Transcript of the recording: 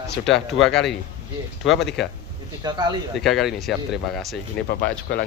Sudah dua kali. Dua apa tiga? Tiga kali ya. Tiga kali ini, siap, terima kasih. Ini Bapak juga.